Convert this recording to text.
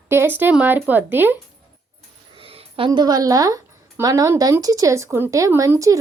టేస్టే మారిపోద్ది. అందువల్ల మనం దంచి చేసుకుంటే మంచి.